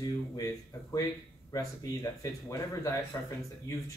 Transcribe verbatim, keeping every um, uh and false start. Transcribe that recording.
Do with a quick recipe that fits whatever diet preference that you've